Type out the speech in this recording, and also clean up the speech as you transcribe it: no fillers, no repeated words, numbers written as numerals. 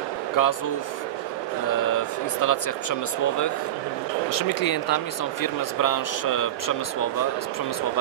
Gazów w instalacjach przemysłowych. Naszymi klientami są firmy z branż przemysłowe.